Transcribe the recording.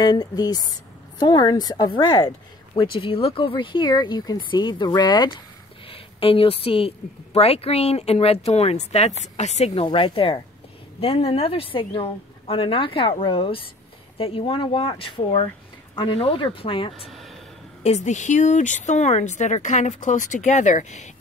And these thorns of red, which if you look over here, you can see the red and you'll see bright green and red thorns. That's a signal right there. Then another signal on a knockout rose that you want to watch for on an older plant is the huge thorns that are kind of close together.